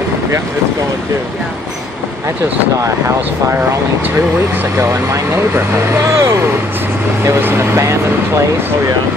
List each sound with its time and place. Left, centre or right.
5.9 s speech: right
7.7 s speech: right